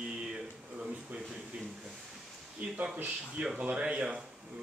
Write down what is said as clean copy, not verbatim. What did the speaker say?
Міської поліклініки. І також є галерея.